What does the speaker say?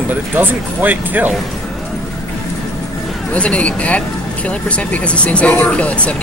But it doesn't quite kill. Wasn't it at killing percent because it seems like it would kill at 70.